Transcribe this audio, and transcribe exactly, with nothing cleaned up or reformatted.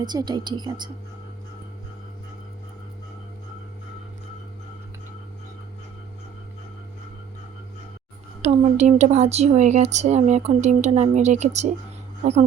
হয়েছে, এটাই ঠিক আছে। তো আমার ডিমটা ভাজি হয়ে গেছে, আমি এখন ডিমটা নামিয়ে রেখেছি। এখন।